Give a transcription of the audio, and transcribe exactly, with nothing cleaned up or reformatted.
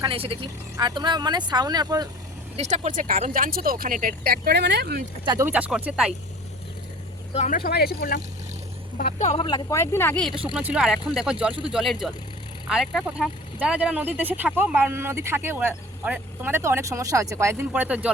ওখানে এসে দেখি। আর তোমরা মানে সাউন্ডের উপর ডিস্টার্ব করছে, কারণ জানছো তো ওখানে ট্র্যাক্টরে মানে জমি চাষ করছে, তাই তো আমরা সবাই এসে পড়লাম। ভাবতে অভাব লাগে, কয়েকদিন আগে এটা শুকনো ছিল আর এখন দেখো জল, শুধু জলের জল। আর একটা কথা, যারা যারা নদীর দেশে থাকো বা নদী থাকে, ওরা তোমাদের তো অনেক সমস্যা হচ্ছে, কয়েকদিন পরে তো জল।